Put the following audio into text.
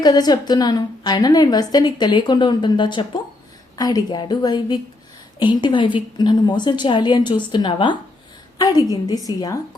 కదా చెప్తున్నాను, అయినా నేను వస్తే నీకు తెలియకుండా ఉంటుందా చెప్పు అడిగాడు వైవిక్. ఏంటి వైవిక్, నన్ను మోసం చేయాలి అని చూస్తున్నావా అడిగింది సియా.